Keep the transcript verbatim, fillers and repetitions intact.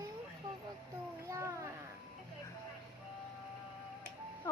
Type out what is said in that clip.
เขาประตูย่า